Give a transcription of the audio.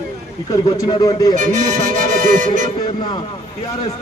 ఇక్కడికి వచ్చినటువంటి అన్ని సంఘాలకు పేరు పేరున టిఆర్ఎస్.